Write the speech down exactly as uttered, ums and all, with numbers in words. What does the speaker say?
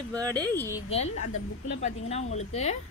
Bird eagle. அந்த புக்கில் பார்த்தீங்கன்னா உங்களுக்கு.